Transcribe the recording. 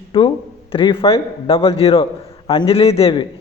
23500 Anjali Devi.